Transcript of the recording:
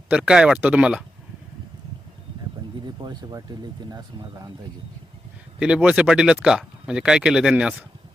तर काय वाटतं तुम्हाला? नाही, पण दिलीप वळसे पाटील येतील असं माझा अंदाज आहे. दिलीप वळसे पाटीलच का? म्हणजे काय केलं त्यांनी असं?